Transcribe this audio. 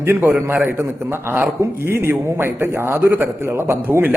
Indian പൗരന്മാരായിട്ട് നിൽക്കുന്ന ആർക്കും ഈ നിയമവുമായിട്ട് യാതൊരു തരത്തിലുള്ള ബന്ധവുമില്ല.